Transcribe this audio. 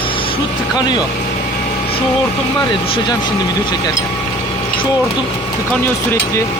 Şu tıkanıyor. Şu hortum var ya, düşeceğim şimdi video çekerken. Şu hortum tıkanıyor sürekli.